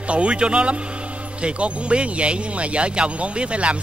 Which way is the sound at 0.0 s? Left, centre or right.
Right.